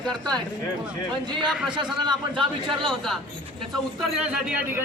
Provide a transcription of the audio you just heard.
करतायत, पण जे या प्रशासनाला आपण जाब विचारला होता त्याचं उत्तर देण्यासाठी या ठिकाणी.